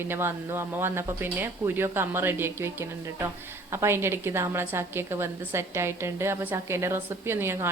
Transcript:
പിന്നെ വന്നു. അമ്മ വന്നപ്പോൾ പിന്നെ കുരുവൊക്കെ അമ്മ റെഡിയാക്കി വെക്കുന്നുണ്ട് കേട്ടോ. അപ്പോൾ അതിന്റെ ഇടയ്ക്ക് നമ്മളെ ചക്കയൊക്കെ വെന്ത് സെറ്റായിട്ടുണ്ട്. അപ്പോൾ ചക്കേന്റെ റെസിപ്പി ഒന്നും ഞാൻ